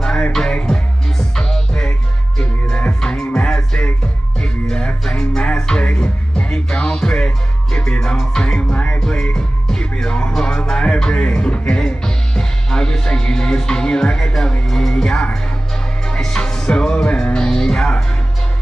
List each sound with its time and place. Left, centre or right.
0.0 s music: left
1.4 s music: left
2.9 s music: centre
7.2 s music: left
8.0 s music: centre
8.7 s music: left
9.0 s music: left
10.6 s music: left